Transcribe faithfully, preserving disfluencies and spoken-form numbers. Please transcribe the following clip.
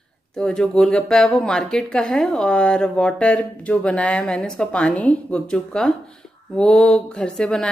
तो जो गोलगप्पा है वो मार्केट का है और वाटर जो बनाया मैंने उसका पानी गुपचुप का वो घर से बनाया।